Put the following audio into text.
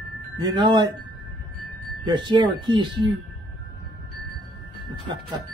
You know what? Does she ever kiss you?